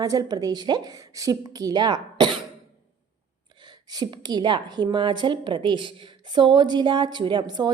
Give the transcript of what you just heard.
ഹിമാചൽ പ്രദേശിലെ ഷിപ്കില, ഹിമാചൽ പ്രദേശ്. സോജില ചുരം.